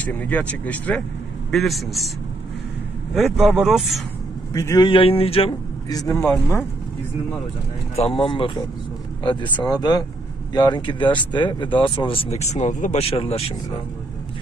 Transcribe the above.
İşlemini gerçekleştirebilirsiniz. Evet Barbaros, videoyu yayınlayacağım. İznin var mı? İznim var hocam. Yayınlar. Tamam bakalım. Hadi sana da yarınki derste ve daha sonrasındaki sınavda da başarılar şimdiden. Sağ olun hocam.